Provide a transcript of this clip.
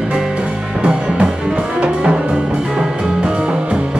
(no speech)